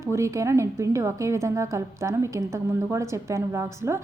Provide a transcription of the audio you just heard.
పూరీకైనా నేను పిండి ఒకే విధంగా కలుపుతాను. మీకు ఇంతకు ముందు కూడా చెప్పాను బ్లాగ్స్లో.